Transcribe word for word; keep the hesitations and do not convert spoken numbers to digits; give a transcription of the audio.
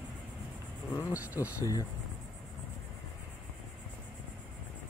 I still see you.